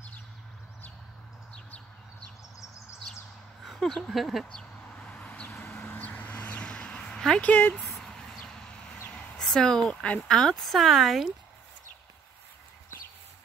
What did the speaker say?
Hi, kids. So I'm outside.